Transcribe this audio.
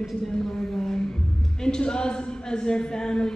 To them, Lord God, and to us as their family.